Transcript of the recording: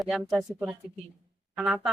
आमची अशी परिस्थिती. आणि आता.